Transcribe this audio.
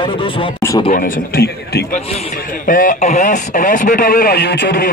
دوسرے دوانے سن۔ ٹھیک، ٹھیک۔ اویس، اویس بیٹا، where are you? Chaudhry.